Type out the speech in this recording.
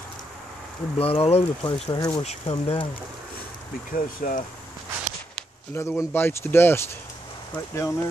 There's blood all over the place right here where she come down. Because another one bites the dust. Right down there.